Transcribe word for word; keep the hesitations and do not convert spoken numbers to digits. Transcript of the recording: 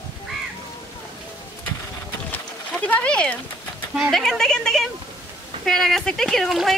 সাথী ভাবি, দেখেন দেখেন দেখেন পেয়ারা গাছ একটা কিরকম হয়ে।